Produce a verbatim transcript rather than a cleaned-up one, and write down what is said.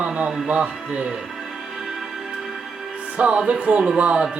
Allah'dır. Sadıq ol.